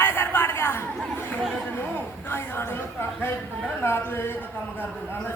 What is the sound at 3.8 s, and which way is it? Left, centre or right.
Speech, left.